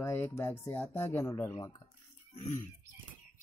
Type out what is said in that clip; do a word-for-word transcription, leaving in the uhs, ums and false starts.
है एक बैग से आता है गैनोडर्मा का।